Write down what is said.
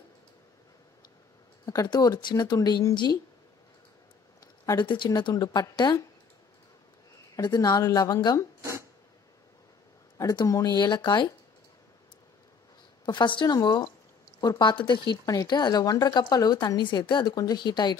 அதுக்கடுத்து ஒரு சின்ன துண்டு இஞ்சி, அடுத்து சின்ன துண்டு பட்டை, அடுத்து 4 லவங்கம், அடுத்து 3 ஏலக்காய். இப்போ ஃபஸ்ட்டு நம்ம ஒரு பாத்திரத்தை ஹீட் பண்ணிவிட்டு அதில் 1.5 கப் அளவு தண்ணி சேர்த்து அது கொஞ்சம் ஹீட் ஆகிட்டு.